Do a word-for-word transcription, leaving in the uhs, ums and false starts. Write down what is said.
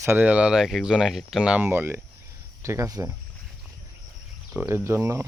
নার্সারিওয়ালারা এক একজন এক একটা নাম বলে, ঠিক আছে? তো এর জন্য।